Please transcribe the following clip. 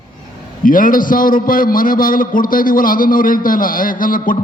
2,000 ರೂಪಾಯಿ ಮನೆ ಬಾಗಿಲು ಕೊಡ್ತಾ ಇದೀವಲ್ಲ, ಅದನ್ನ ಅವ್ರು ಹೇಳ್ತಾ ಇಲ್ಲ. ಯಾಕಂದ್ರೆ ಕೊಟ್ಟು.